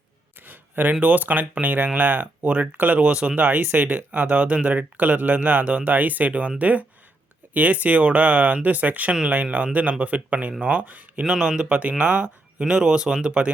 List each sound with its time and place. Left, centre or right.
0.4 s speech: right
3.6 s speech: right
11.2 s speech: centre
11.6 s speech: right
12.6 s speech: centre